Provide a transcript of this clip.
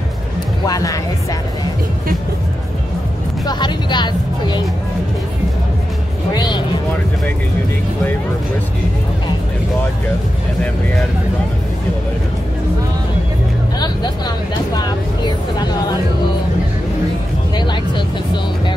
Why not? It's Saturday. So how did you guys create this brand? We wanted to make a unique flavor of whiskey and vodka, and then we added the rum and tequila later. And that's why I'm here, because I know a lot of people, they like to consume.